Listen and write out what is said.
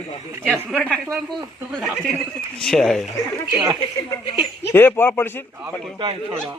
चष्मा टाकला ना तो जातोय. हे पोरा पडशील.